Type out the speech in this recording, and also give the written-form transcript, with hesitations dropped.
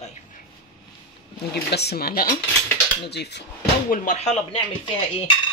طيب نجيب بس معلقه نضيفه. أول مرحلة بنعمل فيها إيه؟